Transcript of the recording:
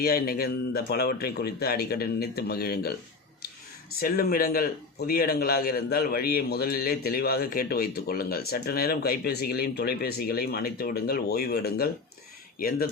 நிகழ்ந்த பலவற்றை குறித்து அடிக்கடி நினைத்து மகிழுங்கள். செல்லும் இடங்கள் புதிய இடங்களாக இருந்தால் வழியை முதலிலே தெளிவாக கேட்டு வைத்துக் கொள்ளுங்கள். சற்று நேரம் கைபேசிகளையும் தொலைபேசிகளையும் அணைத்து விடுங்கள். ஓய்வு எடுங்கள். எந்த